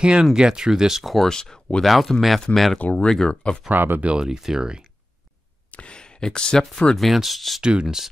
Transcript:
Can get through this course without the mathematical rigor of probability theory. Except for advanced students,